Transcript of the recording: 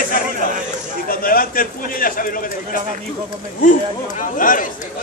Arriba. Y cuando levante el puño ya sabéis lo que tenéis que hacer. Claro.